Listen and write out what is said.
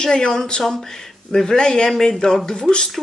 Wrzejącą wlejemy do 200